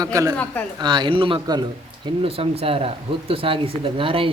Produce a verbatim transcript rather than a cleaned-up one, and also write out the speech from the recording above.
ಮಕ್ಕಳು. ಮಕ್ಕಳು. ಆ ಹೆಣ್ಣು ಮಕ್ಕಳು, ಹೆಣ್ಣು ಸಂಸಾರ ಹೊತ್ತು ಸಾಗಿಸಿದ ನಾರಾಯಣ.